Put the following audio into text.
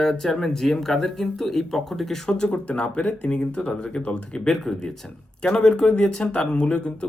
Chairman GM কাদের কিন্তু এই পক্ষটিকে সহ্য করতে না পেরে তিনি কিন্তু তাদেরকে দল থেকে বের করে দিয়েছেন। কেন বের করে দিয়েছেন তার মূলে কিন্তু